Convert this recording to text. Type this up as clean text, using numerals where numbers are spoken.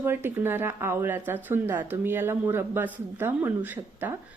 टिकणारा आवळ्याचा चुंदा, तुम्ही याला मुरब्बा सुद्धा म्हणू शकता.